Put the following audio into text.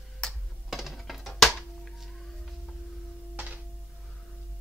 (no speech)